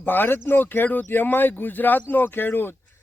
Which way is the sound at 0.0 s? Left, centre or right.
Left.